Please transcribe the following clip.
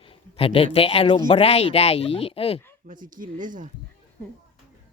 ผัดได้แต่อารมณ์บ่ได้ได้ เออ มาสิกินได้ซะ